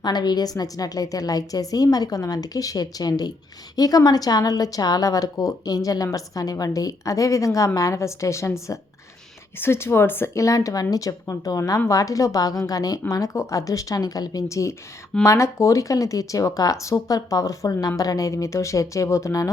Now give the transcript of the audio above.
మన వీడియోస్ నచ్చినట్లయితే లైక్ చేసి మరికొంతమందికి షేర్ చేయండి. ఇక మన ఛానల్లో చాలా వరకు ఏంజల్ నెంబర్స్ కానివ్వండి, అదేవిధంగా manifestations, switch words ఇలాంటివన్నీ చెప్పుకుంటూ ఉన్నాం. వాటిలో భాగంగానే మనకు అదృష్టాన్ని కల్పించి మన కోరికల్ని తీర్చే ఒక super powerful number అనేది మీతో షేర్ చేయబోతున్నాను.